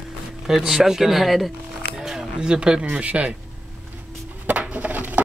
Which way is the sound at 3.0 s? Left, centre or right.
Right.